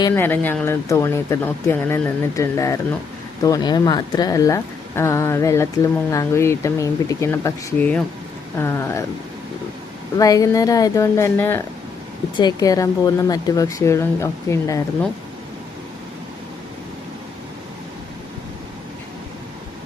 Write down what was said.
നേരം ഞങ്ങൾ തോണിയൊക്കെ നോക്കി അങ്ങനെ നിന്നിട്ടുണ്ടായിരുന്നു. തോണിയെ മാത്രമല്ല, വെള്ളത്തിൽ മുങ്ങാങ്കുഴിയിട്ട് മീൻ പിടിക്കുന്ന പക്ഷിയെയും, വൈകുന്നേരം ആയതുകൊണ്ട് തന്നെ ചേക്കേറാൻ പോകുന്ന മറ്റു പക്ഷികളും ഒക്കെ ഉണ്ടായിരുന്നു.